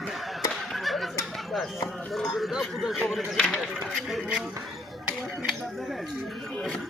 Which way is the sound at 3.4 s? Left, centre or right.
Centre.